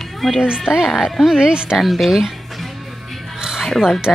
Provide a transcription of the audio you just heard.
What is that? Oh, that is Denby. I love